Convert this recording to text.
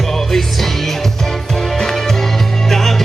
Новий світ. Та.